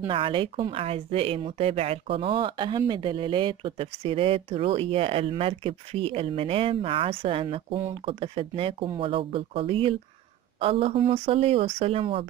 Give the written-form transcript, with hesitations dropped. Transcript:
عليكم أعزائي متابعي القناة أهم دلالات وتفسيرات رؤيا المركب في المنام، عسى أن نكون قد أفدناكم ولو بالقليل. اللهم صل وسلم.